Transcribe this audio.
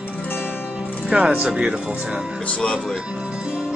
God, it's a beautiful tune. It's lovely.